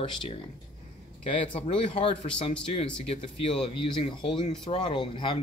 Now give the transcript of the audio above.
Steering. Okay, it's really hard for some students to get the feel of holding the throttle and having